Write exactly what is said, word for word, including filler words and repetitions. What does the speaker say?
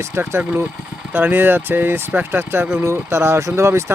স্ট্রাকচারগুলো তারা নিয়ে যাচ্ছে। এই ইনফ্রাস্ট্রাকচারগুলো তারা সুন্দরভাবে স্থান।